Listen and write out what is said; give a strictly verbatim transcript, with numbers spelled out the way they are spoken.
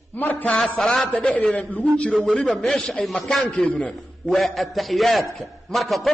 Markaa salaada dhexdeeda lagu jiro weliba meesha ay makaankeeduna waa ataxiyaadka marka.